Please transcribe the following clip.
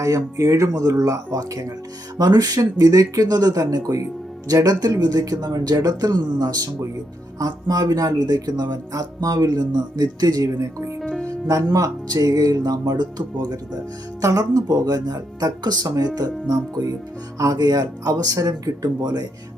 7 മുതലുള്ള വാക്യങ്ങൾ. മനുഷ്യൻ വിതയ്ക്കുന്നത് തന്നെ കൊയ്യും. ജഡത്തിൽ വിതയ്ക്കുന്നവൻ ജഡത്തിൽ നിന്ന് നാശം കൊയ്യും. ആത്മാവിനാൽ വിതയ്ക്കുന്നവൻ ആത്മാവിൽ നിന്ന് നിത്യജീവനെ കൊയ്യും. നന്മ ചെയ്യുകയിൽ നാം മടുത്തു പോകരുത്. തളർന്നു പോകാഞ്ഞാൽ തക്ക സമയത്ത് നാം കൊയ്യും. ആകയാൽ അവസരം കിട്ടും പോലെ.